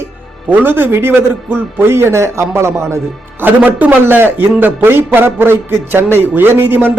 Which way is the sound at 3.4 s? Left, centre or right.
Right.